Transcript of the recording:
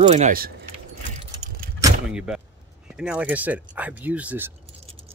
Really nice. Swing you back. And now, like I said, I've used this.